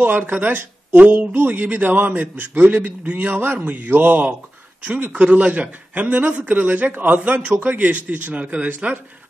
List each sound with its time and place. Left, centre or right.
0.0 s speech: right